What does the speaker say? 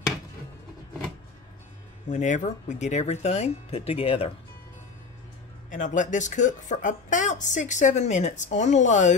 Whenever we get everything put together. And I've let this cook for about 6-7 minutes on low.